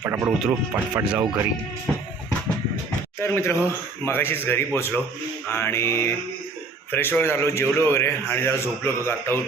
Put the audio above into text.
पटापट उतरू, पटपट जाऊ घरी. तर मित्र हो, मगाशीच घरी पोचलो आणि फ्रेश वगैरे झालो, जेवलो वगैरे आणि जरा झोपलो होतो. आत्ता.